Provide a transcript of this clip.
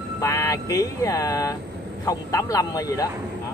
3 kg 085 hay gì đó.